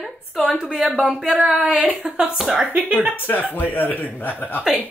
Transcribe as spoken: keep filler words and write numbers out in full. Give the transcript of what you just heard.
It's going to be a bumpy ride. I'm sorry. We're definitely editing that out. Thank